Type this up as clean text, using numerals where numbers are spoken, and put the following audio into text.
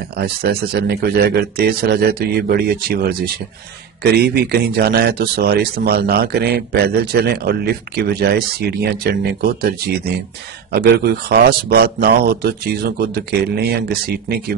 आहिस्ता आहिस्ता चलने के बजाय अगर तेज़ चला जाए तो ये बड़ी अच्छी वर्जिश है। करीब ही कहीं जाना है तो सवारी इस्तेमाल ना करें, पैदल चलें और लिफ्ट के बजाय सीढ़ियाँ चढ़ने को तरजीह दें। अगर कोई ख़ास बात ना हो तो चीज़ों को धकेलने या घसीटने की।